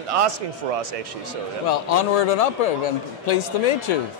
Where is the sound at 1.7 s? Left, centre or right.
Left.